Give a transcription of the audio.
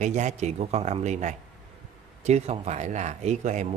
Cái giá trị của con ampli này, chứ không phải là ý của em.